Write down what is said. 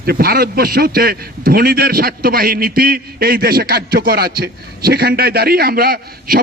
যে ভারতবর্ষ হচ্ছে ধনীদের স্বার্থবাহী নীতি এই দেশে কার্যকর আছে। সেখানটায় দাঁড়িয়ে আমরা।